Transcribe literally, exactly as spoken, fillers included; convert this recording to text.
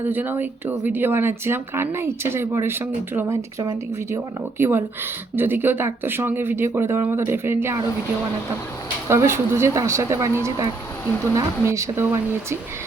দুজনেও একটু ভিডিও বানাচ্ছিলাম। কার না ইচ্ছা চাই বরের সঙ্গে একটু romantic romantic video বানাবো, কী বলো? যদি কেউ থাকতো সঙ্গে ভিডিও করে দেওয়ার মতো, ডেফিনেটলি আরও ভিডিও বানাতাম। তবে শুধু যে তার সাথে বানিয়েছি তা কিন্তু না, মেয়ের সাথেও বানিয়েছি।